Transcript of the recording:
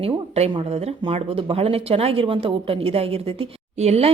ನೀವು ಟ್ರೈ ಮಾಡೋದಾದ್ರೆ ಮಾಡ್ಬೋದು. ಬಹಳನೇ ಚೆನ್ನಾಗಿರುವಂಥ ಉಬ್ಟನ್ ಇದಾಗಿರ್ತೈತಿ. ಎಲ್ಲ.